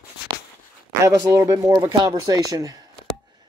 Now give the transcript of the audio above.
Have us a little bit more of a conversation.